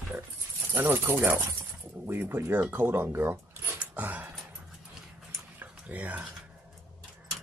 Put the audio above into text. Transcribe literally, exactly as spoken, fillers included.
I know it's cold out. We put your coat on, girl. Uh, yeah.